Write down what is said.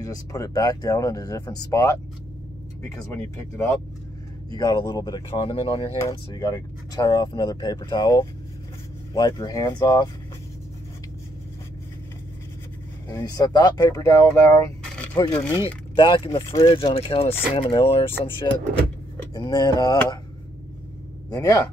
You just put it back down in a different spot, because when you picked it up, you got a little bit of condiment on your hands, so you got to tear off another paper towel, wipe your hands off, and you set that paper towel down. You put your meat back in the fridge on account of salmonella or some shit, and then yeah.